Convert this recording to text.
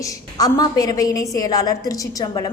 அம்மா பேரவை இணை செயலாளர் திருச்சிற்றம்பலம்.